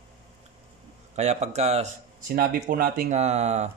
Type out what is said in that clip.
Kaya pagka sinabi po nating